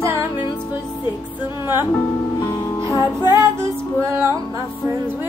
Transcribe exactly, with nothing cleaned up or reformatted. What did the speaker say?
Diamonds for six of my. I'd rather spoil all my friends with.